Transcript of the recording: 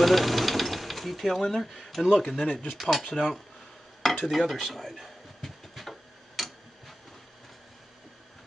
Detail in there, and look, and then it just pops it out to the other side.